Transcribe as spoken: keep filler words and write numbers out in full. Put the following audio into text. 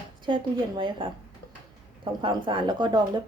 แช่ตู้เย็นไว้ค่ะ ทำความสะอาดแล้วก็ดองเรียบ